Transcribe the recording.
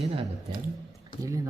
ಏನಾಗುತ್ತೆ ಇಲ್ಲಿ?